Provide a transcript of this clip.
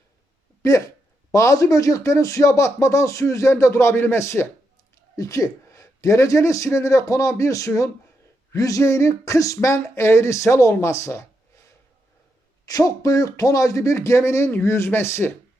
1. Bazı böceklerin suya batmadan su üzerinde durabilmesi. 2. Dereceli silindire konan bir suyun yüzeyinin kısmen eğrisel olması. Çok büyük tonajlı bir geminin yüzmesi.